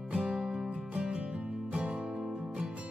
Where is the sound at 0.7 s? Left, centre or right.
Centre.